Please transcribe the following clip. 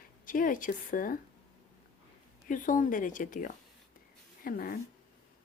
C açısı 110 derece diyor. Hemen.